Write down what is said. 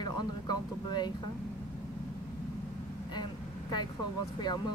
De andere kant op bewegen. En kijk gewoon wat voor jou mogelijk.